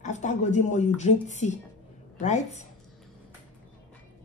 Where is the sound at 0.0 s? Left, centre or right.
Left.